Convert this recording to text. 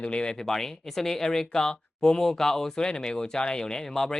သူလေးပဲဖြစ်ပါတယ်။အစ္စလီအဲရစ်ကာဘိုမိုဂါအိုဆိုတဲ့နာမည်ကိုကြားလိုက်ရုံနဲ့မြန်မာပရိ